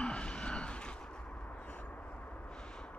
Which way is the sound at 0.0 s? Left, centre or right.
Left.